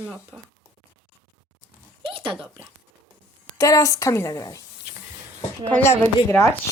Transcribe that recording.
Mapa. I ta dobra. Teraz Kamila graj. Kamila będzie grać.